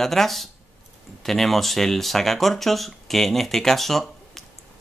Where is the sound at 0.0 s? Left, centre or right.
Centre.